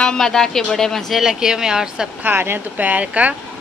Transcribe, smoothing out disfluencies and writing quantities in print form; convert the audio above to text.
मदा के बड़े मज़े लगे हुए और सब खा रहे हैं दोपहर का।